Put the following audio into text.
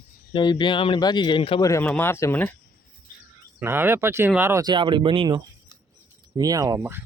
જો એ ભેં હમણાં ભાગી ગઈ, એને ખબર છે હમણાં મારશે મને. ને હવે પછી વારો છે આપણી બનીનો વિયાવામાં.